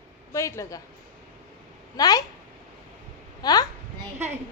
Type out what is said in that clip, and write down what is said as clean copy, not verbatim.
बघितलं का? नाही? हा. नाही.